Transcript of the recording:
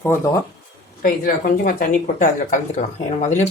போதும். இப்போ இதில் கொஞ்சமாக தண்ணி போட்டு அதில் கலந்துக்கலாம். ஏன்னா முதலே.